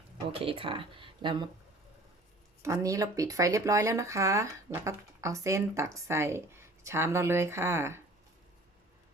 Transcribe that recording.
โอเคค่ะ แล้วมา ตอนนี้เราปิดไฟเรียบร้อยแล้วนะคะ แล้วก็เอาเส้นตักใส่ชามเราเลยค่ะ